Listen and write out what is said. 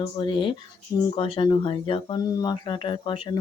করে কষানো হয়। যখন মশলাটা কষানো।